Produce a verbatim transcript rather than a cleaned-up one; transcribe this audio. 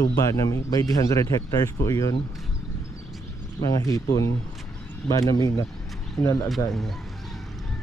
Banami. By the one hundred hectares po yun. Mga hipon. Banami na inalaga niya.